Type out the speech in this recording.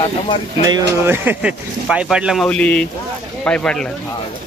नाही हो. पाय पडला माऊली, पाय पडला.